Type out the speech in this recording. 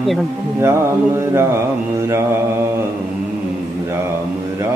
Ram Ram Ram Ram.